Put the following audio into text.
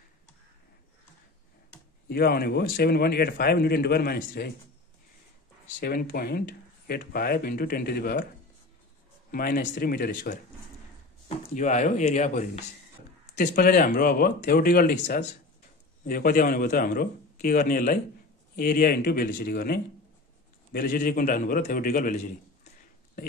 यो आउने भयो 7.85 into 10 to power -3 है, 7.85 into 10 to the power -3 meter square। यो आयो area of orifice. त्यस पछाडि हाम्रो अब थ्योरिटिकल डिस्चार्ज यो कति आउने भयो त? हाम्रो के गर्ने, यसलाई area into velocity गर्ने। भेलोसिटी चाहिँ कुन राख्नु पऱ्यो? Theoretical velocity.